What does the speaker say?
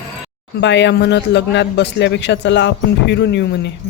बाया म्हणत, लग्नात बसल्यापेक्षा चला आपण फिरून येऊ म्हणे.